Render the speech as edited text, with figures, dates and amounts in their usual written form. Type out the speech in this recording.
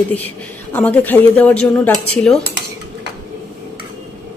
আমাকে খাইয়ে দেওয়ার জন্য ডাকছিল।